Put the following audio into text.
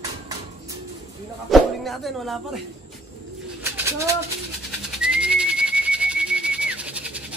Yung nakapuling natin, wala pa rin. So,